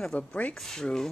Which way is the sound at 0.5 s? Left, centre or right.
Centre.